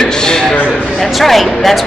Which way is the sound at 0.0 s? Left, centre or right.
Centre.